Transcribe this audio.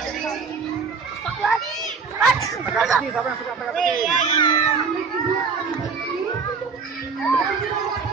Teka-teki, siapa yang suka teka-teki?